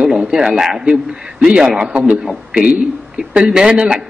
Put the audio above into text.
Là thế lạ lạ, chứ lý do là họ không được học kỹ cái tứ đế nó là.